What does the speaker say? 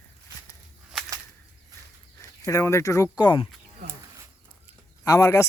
এটার মধ্যে একটু রোগ কম। আমার কাছে।